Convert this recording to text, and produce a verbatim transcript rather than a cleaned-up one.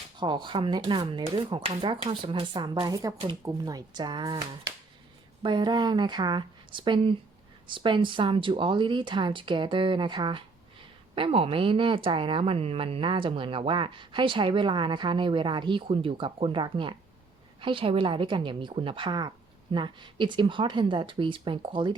ขอคำแนะนำในเรื่องของความรักความสัมพันธ์สามใบให้กับคนกุมภ์หน่อยจ้า ใบแรกนะคะspend spend some quality time together นะคะแม่หมอไม่แน่ใจนะ มันมันน่าจะเหมือนกับว่า ให้ใช้เวลานะคะ ในเวลาที่คุณอยู่กับคนรักเนี่ย ให้ใช้เวลาด้วยกันอย่างมีคุณภาพนะ It's important that we spend quality.